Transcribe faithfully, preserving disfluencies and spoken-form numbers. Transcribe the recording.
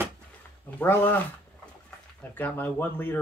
Umbrella. I've got my one liter.